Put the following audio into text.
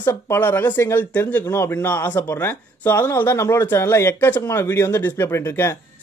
பல ரகசியங்கள் தெரிஞ்சுக்கணும் அப்படின்னு நான் ஆசைப்படுறேன். ஸோ அதனால தான் நம்மளோட சேனலில் எக்கச்சக்கமான வீடியோ வந்து டிஸ்பிளே பண்ணிட்டு இருக்கேன்.